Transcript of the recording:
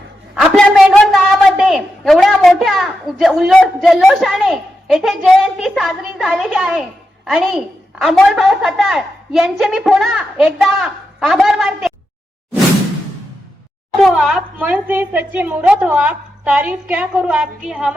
आपल्या मेंढवण गावामध्ये एवढ्या मोठ्या जल्लोषाने येथे जयंती साजरी झालेली आहे आणि अमोल भाऊ खताळ यांचे मी पुन्हा एकदा आभार मानते. हो आप मन से सच्चे मूरत हो आप, तारीफ क्या करूं आपकी हम.